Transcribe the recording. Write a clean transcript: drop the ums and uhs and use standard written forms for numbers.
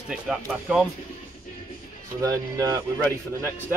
Stick that back on. So then we're ready for the next step.